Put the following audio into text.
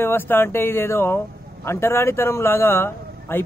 వ్యవస్థ అంటే ఇదేదో అంటరానితనం లాగా.